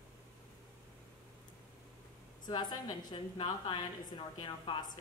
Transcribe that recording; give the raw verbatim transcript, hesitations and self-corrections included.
So as I mentioned, malathion is an organophosphate.